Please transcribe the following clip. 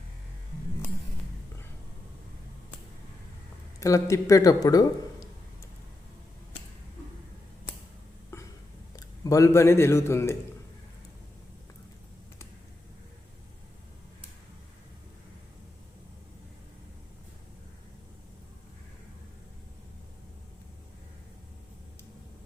ఇలా తిప్పేటప్పుడు బల్బ్ అనేది వెలుగుతుంది.